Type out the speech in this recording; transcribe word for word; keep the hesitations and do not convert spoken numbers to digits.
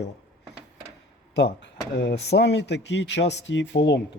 Так, е, самі такі часті поломки.